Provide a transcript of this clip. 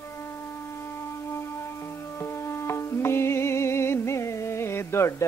ನೀನೇ ದೊಡ್ಡ.